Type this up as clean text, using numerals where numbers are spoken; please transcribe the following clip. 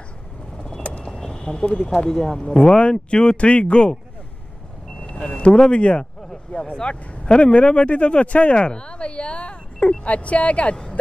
हमको भी दिखा दीजिए। हम 1 2 3 गो। तुम्हारा भी गया? अरे मेरा बैटरी तब तो अच्छा है यार। हाँ भैया अच्छा है क्या?